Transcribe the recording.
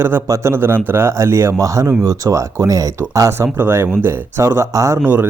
ಪತನದ ನಂತರ ಅಲ್ಲಿಯ ಮಹಾನವಮಿ ಉತ್ಸವ ಕೊನೆಯಾಯಿತು. ಆ ಸಂಪ್ರದಾಯ ಮುಂದೆ 1600.